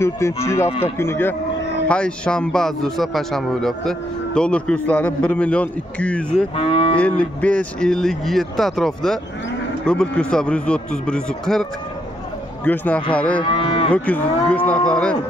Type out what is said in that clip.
4-yil hafta kuniga payshanba, aziz do'stlar, payshanba bo'lyapti. Dollar kurslari 1 million 255 57 atrofida. Rubl kurslari 130 140. Go'sht narxlari, ho'kiz go'sht narxlari.